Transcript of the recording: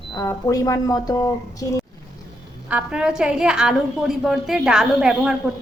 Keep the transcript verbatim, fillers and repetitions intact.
পরিমাণ মতো চিনি। আপনারা চাইলে আলুর পরিবর্তে ডালও ব্যবহার করতে।